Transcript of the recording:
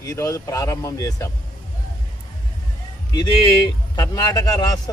ఈరోజు ప్రారంభం చేశాం. ఇది కర్ణాటక రాష్ట్ర.